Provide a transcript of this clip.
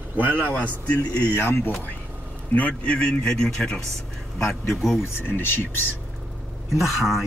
While I was still a young boy, not even herding cattle, but the goats and the sheep. In the high